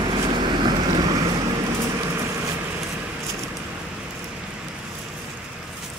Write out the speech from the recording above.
(no speech)